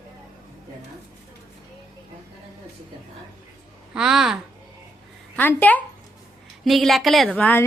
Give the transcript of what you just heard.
అంటే నీకు లెక్కలేదు.